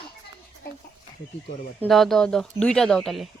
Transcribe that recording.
কি করবা? দাও দাও দাও, দুইটা দাও তাহলে।